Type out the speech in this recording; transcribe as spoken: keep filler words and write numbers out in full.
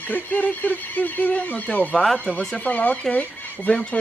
Cri, cri, cri, cri, cri, no teu vata, você fala, ok, o vento foi.